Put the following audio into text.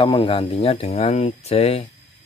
Menggantinya dengan C.